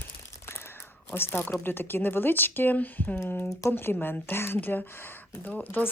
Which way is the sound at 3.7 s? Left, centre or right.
Left.